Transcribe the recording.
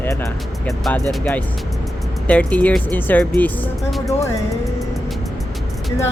Ayan ah, Godfather guys. 30 years in service. Wala tayong magawa eh. Kailangan.